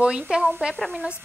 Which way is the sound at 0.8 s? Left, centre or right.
Centre.